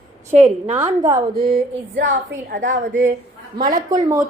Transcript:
சரி, நான்காவது இஸ்ராஃபில், அதாவது மலக்குல் மௌத்.